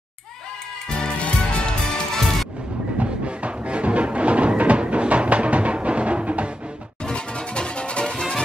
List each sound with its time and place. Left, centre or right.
0.8 s music: left
3.0 s music: right
7.1 s music: left